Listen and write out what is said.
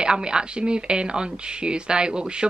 And we actually move in on Tuesday. Well, we should